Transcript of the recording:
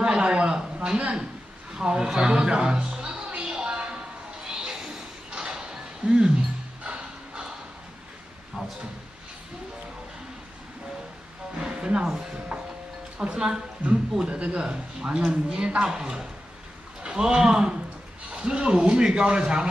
太多了，反正好多种。嗯，好吃，真的好吃，好吃吗？很补的这个，完了，你今天大补了。哦，这是5米高的墙。